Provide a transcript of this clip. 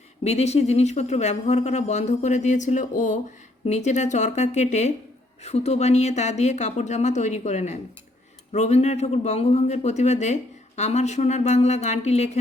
বিদেশি জিনিসপত্র ব্যবহার করা বন্ধ করে দিয়েছিল ও নিজেরা চরকা কেটে সুতো বানিয়ে তা দিয়ে কাপড় জামা তৈরি করে নেন। রবীন্দ্রনাথ ঠাকুর বঙ্গভঙ্গের প্রতিবাদে আমার সোনার বাংলা গানটি লেখেন।